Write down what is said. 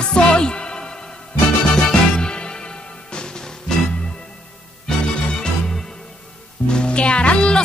Soy. ¿Qué harán los